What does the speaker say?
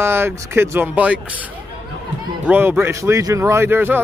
Flags, kids on bikes, Royal British Legion riders. Oh,